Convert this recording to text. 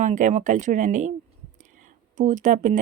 వంకాయ మొక్కలు చూడండి, పూత పిందె.